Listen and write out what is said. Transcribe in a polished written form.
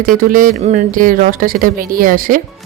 তেঁতুলের যে রসটা সেটা বেরিয়ে আসে।